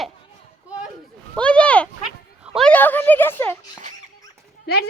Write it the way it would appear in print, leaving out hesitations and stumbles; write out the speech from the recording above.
ওই যে, ওই যে ওখানে গেছে।